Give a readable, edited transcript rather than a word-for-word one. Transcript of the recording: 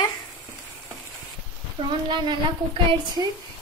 ப்ரான்லாம் நல்லா குக் ஆயிடுச்சு.